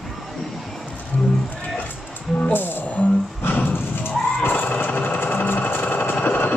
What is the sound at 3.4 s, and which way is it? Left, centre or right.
Music, left.